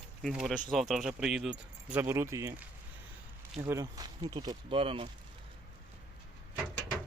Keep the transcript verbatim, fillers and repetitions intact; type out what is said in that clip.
Він говорить, що завтра вже приїдуть, заберуть її. Я говорю, ну тут от ударено.